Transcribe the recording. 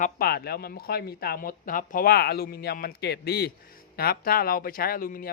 ครับปาดแล้วมันไม่ค่อยมีตามดนะครับ เพราะว่าอลูมิเนียมมันเกรดดีนะครับ ถ้าเราไปใช้อลูมิเนียม